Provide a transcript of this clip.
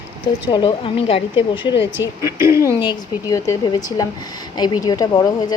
তো চলো, আমি গাড়িতে বসে রয়েছি। নেক্সট ভিডিওতে ভেবেছিলাম এই ভিডিওটা বড় হয়ে যাচ্ছে।